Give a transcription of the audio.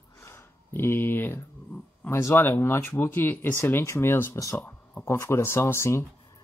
Mas olha, um notebook excelente mesmo, pessoal. A configuração assim.